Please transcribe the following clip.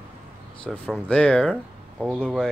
So from there all the way